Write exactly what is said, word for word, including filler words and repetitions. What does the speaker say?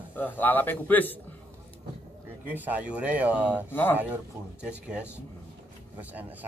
Eh, lalape kubis. Iki sayure ya Hmm, sayur buncis, guys. Terus enek.